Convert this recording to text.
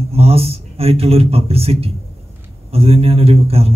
Mass ആയിട്ടുള്ളൊരു publicity, അത് തന്നെയാണ് ഒരു കാരണം.